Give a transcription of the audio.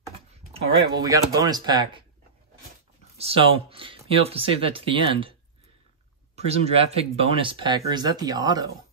All right, well, we got a bonus pack. So you'll have to save that to the end. Prizm Draft Pick bonus pack, or is that the auto?